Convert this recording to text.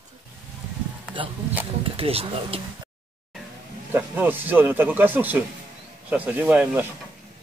Да, как лезет на руки. Так, ну вот сделали мы такую конструкцию. Сейчас одеваем наш.